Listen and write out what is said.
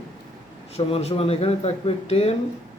সমান সমান এখানে থাকবে 10।